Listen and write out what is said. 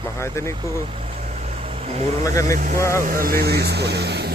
మహా అయితే నీకు 3 రోజుల కన్నా ఎక్కువ లీవ్ తీసుకోలేదు.